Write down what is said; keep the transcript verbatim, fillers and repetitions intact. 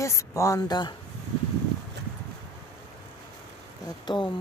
Панда. Потом.